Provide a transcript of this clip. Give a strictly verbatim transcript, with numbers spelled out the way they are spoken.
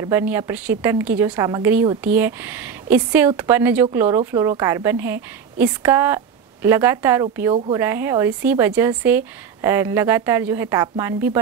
या प्रशीतन की जो सामग्री होती है, इससे उत्पन्न जो क्लोरोफ्लोरोकार्बन है, इसका लगातार उपयोग हो रहा है और इसी वजह से लगातार जो है तापमान भी बढ़।